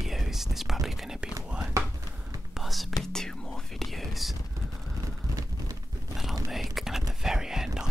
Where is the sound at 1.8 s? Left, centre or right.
Right.